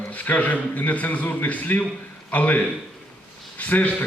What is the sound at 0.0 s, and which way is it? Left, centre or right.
A man's voice, left.